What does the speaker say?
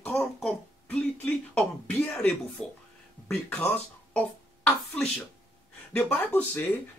Become completely unbearable for because of affliction. The Bible says.